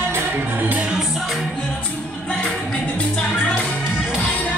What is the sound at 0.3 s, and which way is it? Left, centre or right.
Music, right.